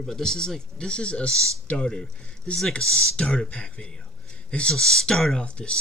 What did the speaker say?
But this is a starter. This is like a starter pack video. This will start off this.